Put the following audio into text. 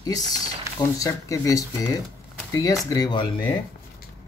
इस कॉन्सेप्ट के बेस पे TS Grewal में।